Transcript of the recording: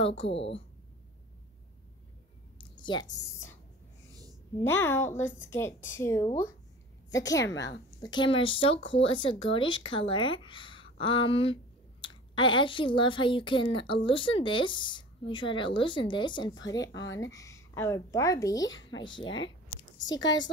So cool. Yes. Now let's get to the camera. The camera is so cool. It's a goldish color. I actually love how you can loosen this. Let me try to loosen this and put it on our Barbie right here. See, guys,